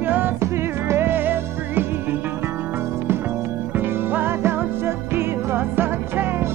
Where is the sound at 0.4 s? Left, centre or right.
Right.